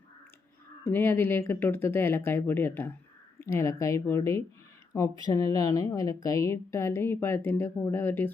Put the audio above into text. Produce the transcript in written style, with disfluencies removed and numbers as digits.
പിന്നെ അതിലേക്ക് ഇട്ട് കൊടുത്തത് ഏലക്കായ പൊടി കേട്ടോ. ഏലക്കായ പൊടി ഓപ്ഷണലാണ്. ഏലക്കായ ഇട്ടാൽ ഈ പഴത്തിന്റെ കൂടെ ഒരു.